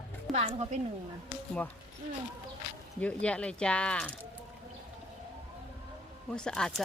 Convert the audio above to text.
บ้านเขาไปหนึ่งนะ บ่ เยอะแยะเลยจ้า โอ้ สะอาดสะ